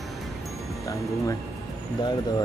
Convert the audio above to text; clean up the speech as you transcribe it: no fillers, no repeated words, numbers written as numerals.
टांगों में दर्द हो।